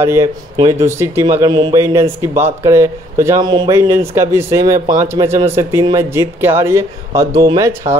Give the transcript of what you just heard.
रही है। वहीं दूसरी टीम अगर मुंबई इंडियंस की बात करें तो जहां मुंबई इंडियंस का भी सेम है, 5 मैच में से 3 मैच जीत के आ रही है और 2 मैच हार।